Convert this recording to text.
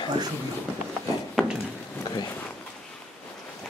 Okay.